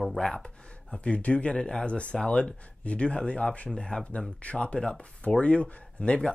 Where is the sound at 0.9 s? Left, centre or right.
Left.